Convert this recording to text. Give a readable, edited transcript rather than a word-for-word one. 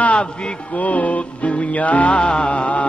Άδικο ντουνιά.